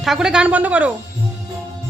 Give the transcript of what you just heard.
ঠাকুরের গান বন্ধ করো।